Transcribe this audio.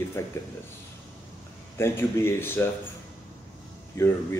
Effectiveness. Thank you, BASF. You're a real